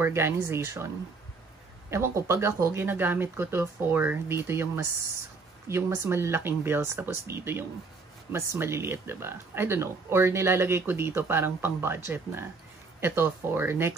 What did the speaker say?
Organization. Ewan ko, pag ako, ginagamit ko to for dito yung mas malalaking bills, tapos dito yung mas maliliit, diba? I don't know. Or nilalagay ko dito parang pang budget na ito for next.